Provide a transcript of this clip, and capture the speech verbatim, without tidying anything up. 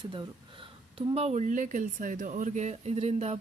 ತುಂಬ ಒಳ್ಳೆ ಕೆಲಸ ಇದು ಅವ್ರಿಗೆ ಇದರಿಂದ.